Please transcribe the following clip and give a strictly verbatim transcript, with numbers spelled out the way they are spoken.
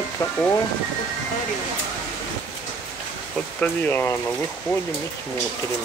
О Оттавиано. Выходим и смотрим.